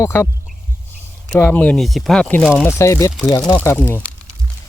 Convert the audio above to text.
ครับ ตัวมือนี่สิพาพี่น้องมาใส่เบ็ดเผือกเนาะครับนี่